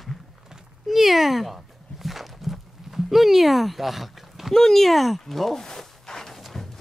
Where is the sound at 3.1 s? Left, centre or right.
Centre.